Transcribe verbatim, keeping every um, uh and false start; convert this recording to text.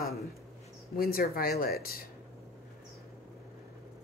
Um, Winsor Violet.